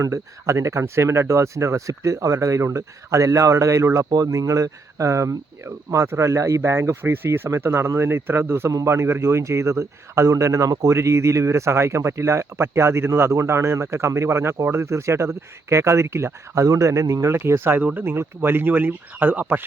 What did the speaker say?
ഉണ്ട്, അതിന്റെ consignment അഡ്വാൻസിന്റെ receipt അവരുടെ കയ്യിലുണ്ട്. അതെല്ലാം അവരുടെ കയ്യിലുള്ളപ്പോൾ നിങ്ങൾ മാത്രമല്ല, ഈ ബാങ്ക് ഫ്രീസ് ഈ സമയത്ത് നടന്നതിന് ഇത്ര ദിവസം മുമ്പാണ് ഇവർ ജോയിൻ ചെയ്തത്, അതുകൊണ്ട് തന്നെ നമുക്കൊരു രീതിയിലും ഇവരെ സഹായിക്കാൻ പറ്റാതിരുന്നത് അതുകൊണ്ടാണ് എന്നൊക്കെ കമ്പനി പറഞ്ഞാൽ കോടതി തീർച്ചയായിട്ടും അത് കേൾക്കാതിരിക്കില്ല. അതുകൊണ്ട് തന്നെ നിങ്ങളുടെ കേസായതുകൊണ്ട് നിങ്ങൾ വലിഞ്ഞു വലിഞ്ഞു അത്. പക്ഷേ.